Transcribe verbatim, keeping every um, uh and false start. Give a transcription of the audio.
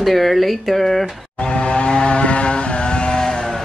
There later.